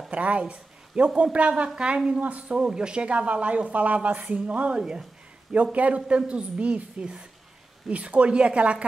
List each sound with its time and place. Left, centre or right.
0.1 s speech: right
5.5 s speech: right